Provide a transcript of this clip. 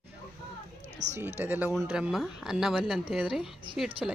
Sweet ಅದೆಲ್ಲ ಉಂಡ್ರಮ್ಮ, ಅನ್ನ ಒಲ್ಲೆ ಅಂತ ಹೇಳಿದ್ರಿ, ಸ್ವೀಟ್ ಚಲೋ.